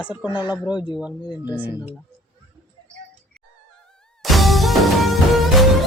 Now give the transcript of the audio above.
ఉండాలా బ్రో, జీవాల మీద ఇంట్రెస్ట్ ఉండాలా.